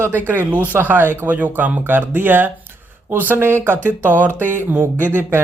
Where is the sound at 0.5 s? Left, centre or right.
Right.